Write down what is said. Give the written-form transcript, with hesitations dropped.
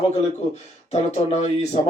సేవకులకు తనతో ఈ.